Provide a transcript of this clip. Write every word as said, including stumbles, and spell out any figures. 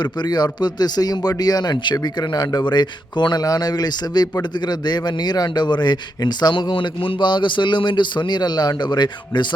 ஒரு பெரிய அற்புதத்தை செய்யும்படியா நான் செபிக்கிறேன் ஆண்டவரே. கோணலானவைகளை செவ்வைப்படுத்துகிற தேவன் நீர் ஆண்டவரே. என் சமூகம் உனக்கு முன்பாக செல்லும் என்று சொன்னீரல்ல ஆண்டவரே. உடைய.